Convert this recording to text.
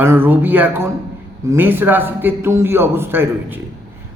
কারণ রবি এখন মেষ রাশিতে তুঙ্গি অবস্থায় রয়েছে।